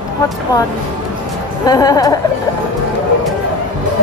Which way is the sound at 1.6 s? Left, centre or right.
Centre.